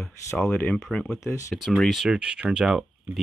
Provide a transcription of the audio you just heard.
Solid imprint with this. Did some research. Turns out